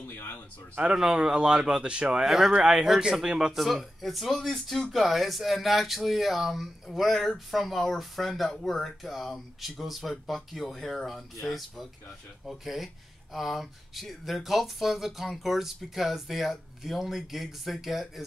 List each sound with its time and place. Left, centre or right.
0.0 s a sound: left
0.9 s speech: centre
3.5 s speech: centre